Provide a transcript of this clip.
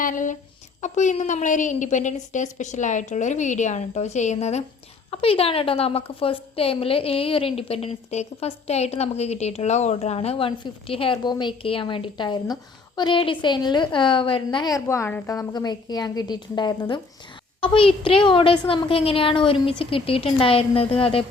Channel. അപ്പോൾ ഇന്ന് നമ്മളൊരു ഇൻഡിപെൻഡൻസ് ഡേ സ്പെഷ്യലായിട്ടുള്ളൊരു വീഡിയോ ആണ് കേട്ടോ ചെയ്യുന്നത്. അപ്പോൾ ഇതാണ് കേട്ടോ നമുക്ക് ഫസ്റ്റ് ടൈമിൽ ഈ ഒരു ഇൻഡിപെൻഡൻസ് ഡേക്ക് ഫസ്റ്റായിട്ട് നമുക്ക് കിട്ടിയിട്ടുള്ള ഓർഡറാണ്. 150 hair bow make ചെയ്യാൻ വേണ്ടിയിട്ടായിരുന്നു. ഒരേ ഡിസൈനിൽ വരുന്ന ഹെയർ ബോ ആണ് കേട്ടോ നമുക്ക് മേക്ക് ചെയ്യാൻ കിട്ടിയിട്ടുണ്ടായിരുന്നത്. അപ്പോൾ ഇത്രയും ഓർഡേഴ്സ് നമുക്ക് എങ്ങനെയാണ് ഒരുമിച്ച് കിട്ടിയിട്ടുണ്ടായിരുന്നത്, അതേ.